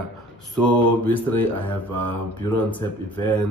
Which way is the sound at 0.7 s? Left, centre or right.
Centre.